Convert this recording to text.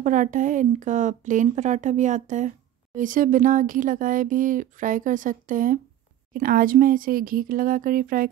पराठा है, इनका प्लेन पराठा भी आता है। इसे बिना घी लगाए भी फ्राई कर सकते हैं, लेकिन आज मैं इसे घी लगा कर ही फ्राई।